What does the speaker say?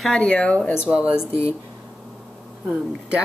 Patio, as well as the deck.